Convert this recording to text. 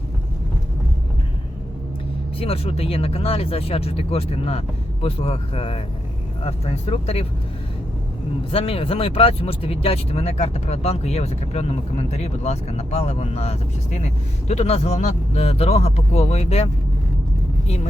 Всі маршрути є на каналі, заощаджуйте кошти на послугах автоінструкторів. За мою працю можете віддячити мене, карта Приватбанку є у закріпленому коментарі, будь ласка, на паливо, на запчастини. Тут у нас головна дорога по колу йде. І ми